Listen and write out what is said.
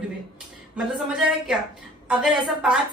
Way. मतलब समझ आया क्या? अगर ऐसा 5